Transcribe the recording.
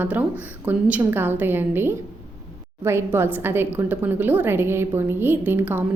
మాత్రం కొంచెం కాలుతాయండి. White balls అదే గుంట పునుగులు రెడీ అయిపోయినాయి. దీని కాంబినేషన్.